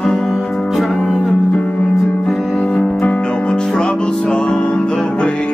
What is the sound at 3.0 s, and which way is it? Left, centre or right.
Music, left.